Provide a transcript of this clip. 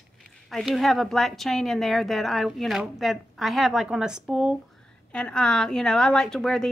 I do have a black chain in there that I, you know, that I have like on a spool. And, you know, I like to wear